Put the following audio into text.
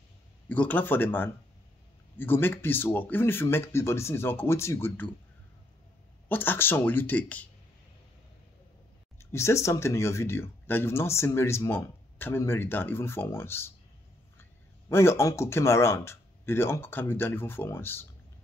You go clap for the man? You go make peace work? Even if you make peace, but the thing is not, what you go do? What action will you take? You said something in your video that you've not seen Mary's mom calming Mary down even for once. When your uncle came around, did the uncle calm you down even for once?